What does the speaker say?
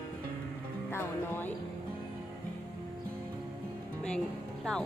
เต่าน้อย แมงเต่า